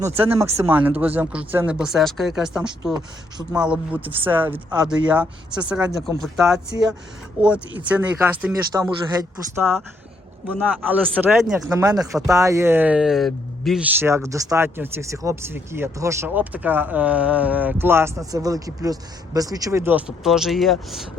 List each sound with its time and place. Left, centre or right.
0.0 s speech: centre
2.6 s speech: centre
3.5 s speech: centre
11.7 s speech: centre